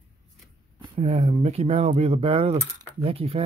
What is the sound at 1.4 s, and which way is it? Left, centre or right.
Speech, right.